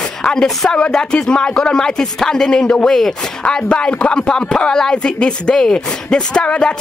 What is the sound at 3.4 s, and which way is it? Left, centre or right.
A woman's voice, left.